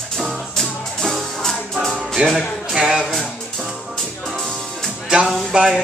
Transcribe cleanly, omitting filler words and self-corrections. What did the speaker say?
In a cavern down by a